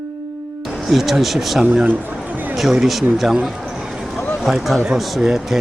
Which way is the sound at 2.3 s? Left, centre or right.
Right.